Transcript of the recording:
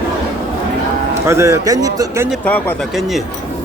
맞아요. 깻잎 더 갖고 왔다, 깻잎.